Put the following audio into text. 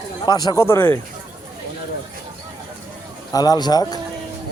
পাট শাক কত রে? আর লাল শাক?